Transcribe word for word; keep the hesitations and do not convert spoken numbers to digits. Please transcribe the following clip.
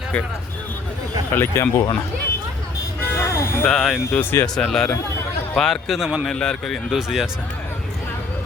കളിക്കാൻ പോവാണ്. എന്താ എന്തൂസിയാസം എല്ലാവരും. പാർക്ക് എന്ന് പറഞ്ഞാൽ എല്ലാവർക്കും ഒരു എന്തൂസിയാസം.